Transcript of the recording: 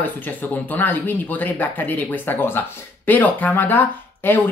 È successo con Tonali, quindi potrebbe accadere questa cosa. Però Kamada è un